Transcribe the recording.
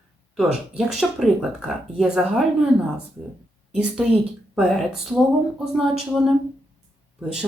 Тож, якщо прикладка є загальною назвою і стоїть перед словом означуваним, пишемо.